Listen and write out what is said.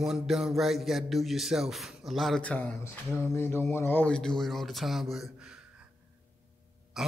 Want it done right, you got to do it yourself a lot of times. You know what I mean? Don't want to always do it all the time, but I